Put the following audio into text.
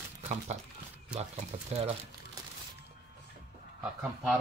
La Compatera.